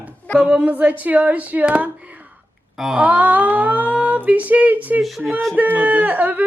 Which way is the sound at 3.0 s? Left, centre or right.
Centre.